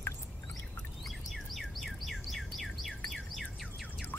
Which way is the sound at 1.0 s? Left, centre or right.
Centre.